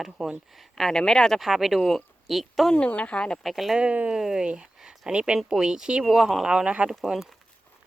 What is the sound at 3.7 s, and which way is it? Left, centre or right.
Speech, right.